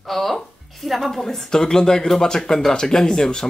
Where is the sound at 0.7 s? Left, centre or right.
Centre.